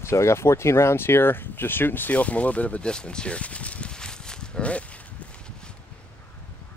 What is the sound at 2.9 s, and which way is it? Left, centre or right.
Speech, centre.